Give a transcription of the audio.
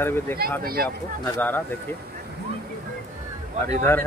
भी दिखा देंगे आपको नज़ारा, देखिए। और इधर।